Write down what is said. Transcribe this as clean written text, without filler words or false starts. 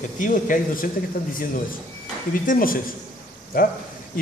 Objetivo es que hay docentes que están diciendo eso. Evitemos eso, ¿tá?